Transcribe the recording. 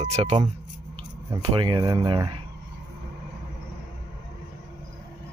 To tip them and putting it in there.